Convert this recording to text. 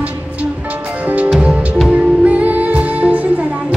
เหมือนฉันจะได้